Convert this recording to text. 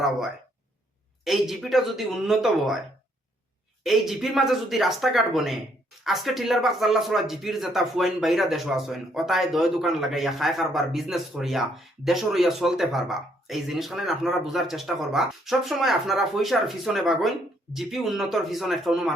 হয়, এই জিপিটা যদি উন্নত হয়, এই জিপির মাঝে যদি রাস্তাঘাট বনে, আজকে টিল্লারবাগ জাল্লাছড়া জিপির যেটা ফুয়াইন বাইরা দেশ আছেন, ওতায় দয় দোকান লাগাইয়া খায় কারবার বিজনেস করিয়া দেশ রইয়া চলতে পারবা। এই জিনিসখানে আপনারা বুঝার চেষ্টা করবা। সবসময় আপনারা পয়সার পিছনে বাগইন, জিপি উন্নতর পিছনে কোনো।